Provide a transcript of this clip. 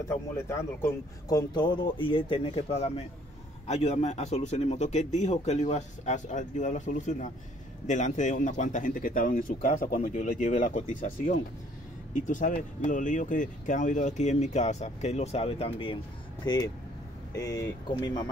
Estado molestando con todo y él tiene que pagarme, ayudarme a solucionar el motor, que él dijo que él iba a ayudar a solucionar delante de una cuanta gente que estaban en su casa cuando yo le llevé la cotización. Y tú sabes los líos que han habido aquí en mi casa, que él lo sabe también, que con mi mamá.